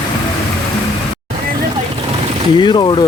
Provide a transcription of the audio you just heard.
ഈ റോഡ്.